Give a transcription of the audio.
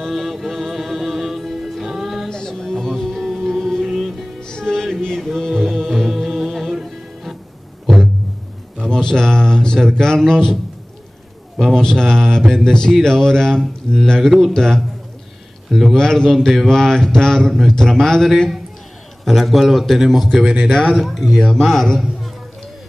Azul ceñidor. Hola. Vamos a acercarnos, vamos a bendecir ahora la gruta, el lugar donde va a estar nuestra madre, a la cual tenemos que venerar y amar.